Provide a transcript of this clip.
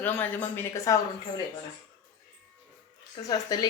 माझ्या मम्मीने कसं आवरून ठेवलंय बघा. कसं असतं.